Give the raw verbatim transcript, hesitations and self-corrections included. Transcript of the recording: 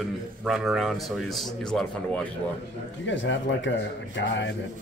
And running around, so he's he's a lot of fun to watch as well. Do you guys have like a, a guy that